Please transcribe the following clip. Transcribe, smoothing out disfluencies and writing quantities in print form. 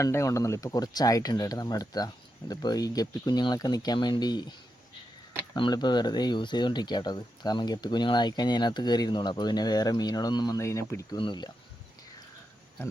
രണ്ടേ കൊണ്ടുവന്നുള്ളൂ. ഇപ്പോൾ കുറച്ചായിട്ടുണ്ട് കേട്ടോ നമ്മുടെ അടുത്താ. ഇതിപ്പോൾ ഈ ഗപ്പി കുഞ്ഞുങ്ങളൊക്കെ നിൽക്കാൻ വേണ്ടി നമ്മളിപ്പോൾ വെറുതെ യൂസ് ചെയ്തുകൊണ്ടിരിക്കുക കേട്ടോ അത്. കാരണം ഗപ്പി കുഞ്ഞുങ്ങളായിക്കഴിഞ്ഞാൽ അതിനകത്ത് കയറിയിരുന്നോളൂ. അപ്പോൾ പിന്നെ വേറെ മീനുകളൊന്നും വന്നു കഴിഞ്ഞാൽ പിടിക്കൊന്നുമില്ല.